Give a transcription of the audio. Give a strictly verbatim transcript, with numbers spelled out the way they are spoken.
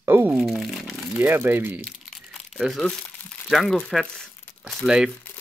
Oh, yeah, baby. Es ist Jango Fett's Slave.